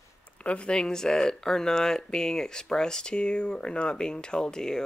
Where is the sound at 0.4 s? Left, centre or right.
Left.